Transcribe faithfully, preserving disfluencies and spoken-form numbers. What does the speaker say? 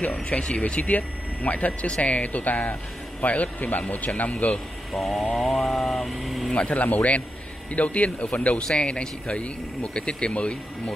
Thiệu cho anh chị về chi tiết ngoại thất chiếc xe Toyota Vios phiên bản một chấm năm G có ngoại thất là màu đen. Thì đầu tiên ở phần đầu xe thì anh chị thấy một cái thiết kế mới, một.